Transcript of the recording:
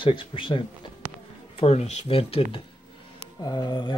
6% furnace vented.